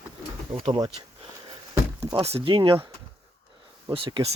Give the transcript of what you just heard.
В автоматі. Два сидіння. Ось яке.